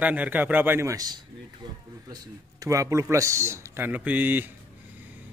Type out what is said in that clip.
Dan harga berapa ini, Mas? Ini 20 plus ini. 20 plus dan lebih.